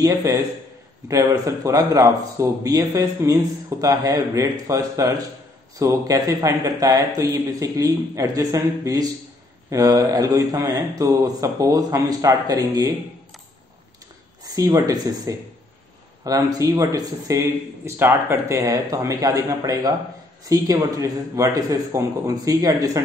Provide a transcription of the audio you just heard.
BFS traversal for a graph. So BFS means होता है breadth first search. सो कैसे find करता है, तो ये basically adjacent based algorithm है। तो सपोज हम स्टार्ट करेंगे सी वर्टिसेस से। अगर हम सी वर्टिसेस से स्टार्ट करते हैं तो हमें क्या देखना पड़ेगा, सी के वर्टिसेस कौन कौन, सी के एडजेसेंट।